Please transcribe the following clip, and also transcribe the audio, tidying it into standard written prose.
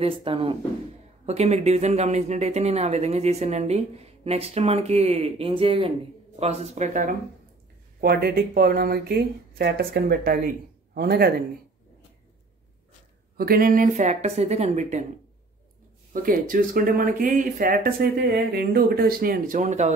ఇస్తాను. ఓకే, మీకు డివిజన్ గమనించినట్టయితే నేను ఆ విధంగా చేశానండి. నెక్స్ట్ మనకి ఏం చేయాలండి, ప్రాసెస్ ప్రకారం క్వాడ్రాటిక్ పాలినామియల్కి ఫ్యాక్టర్స్ కనిపెట్టాలి, అవునా కదండి. ఓకే, నేను ఫ్యాక్టర్స్ అయితే కనిపెట్టాను. ఓకే, చూసుకుంటే మనకి ఫ్యాక్టర్స్ అయితే రెండు ఒకటే వచ్చినాయండి, చూడండి.